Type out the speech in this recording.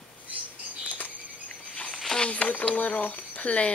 Comes with a little plant.